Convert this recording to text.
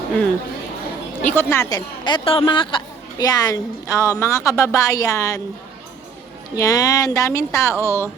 Ikot natin. Eto, yan, oh, mga kababayan. Yan, daming tao.